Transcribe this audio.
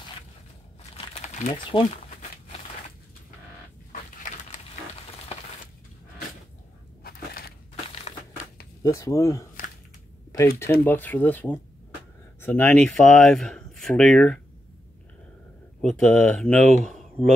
Next one. This one, paid 10 bucks for this one. It's a 95 Fleer with the no